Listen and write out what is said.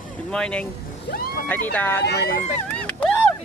Good morning. Hi, Tita. Good morning.